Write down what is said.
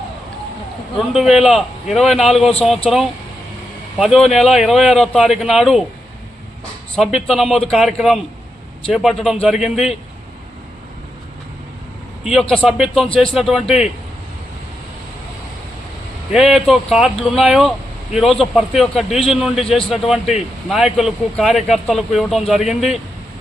2024వ సంవత్సరం 10వ నెల 26వ తారీఖు నాడు సభ్యత్వ నమోదు కార్యక్రమం చేపట్టడం జరిగింది. ఈ యొక్క సభ్యత్వం చేసినటువంటి ఏ అయితే కార్డులు ఉన్నాయో ఈరోజు ప్రతి ఒక్క డివిజన్ నుండి చేసినటువంటి నాయకులకు, కార్యకర్తలకు ఇవ్వడం జరిగింది.